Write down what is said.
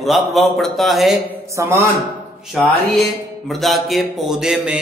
बुरा प्रभाव पड़ता है। समान क्षारीय मृदा के पौधे में।